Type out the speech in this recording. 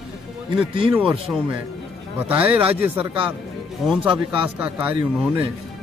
इन 3 वर्षों में बताए राज्य सरकार कौन सा विकास का कार्य उन्होंने।